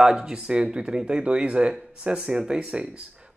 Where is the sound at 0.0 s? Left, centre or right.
Centre.